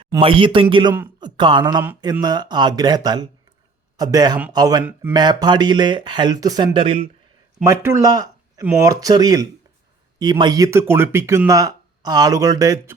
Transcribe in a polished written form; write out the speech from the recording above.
മയ്യത്തെങ്കിലും കാണണം എന്ന് ആഗ്രഹത്താൽ അവൻ മേപ്പാടിയിലെ ഹെൽത്ത് സെൻറ്ററിൽ മറ്റുള്ള മോർച്ചറിയിൽ ഈ മയ്യത്ത് കുളിപ്പിക്കുന്ന ആളുകളുടെ